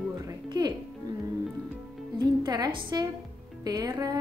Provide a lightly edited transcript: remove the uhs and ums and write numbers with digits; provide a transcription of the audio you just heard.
Che l'interesse per